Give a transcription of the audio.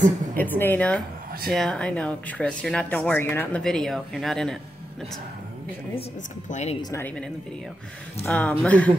It's Nina. Yeah, I know, Chris. You're not. Don't worry. You're not in the video. You're not in it. He's complaining he's not even in the video.